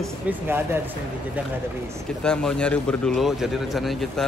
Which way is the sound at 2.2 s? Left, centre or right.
Centre.